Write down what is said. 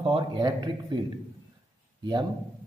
For electric field M.